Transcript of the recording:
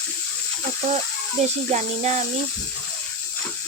অত বেশি জানি না আমি।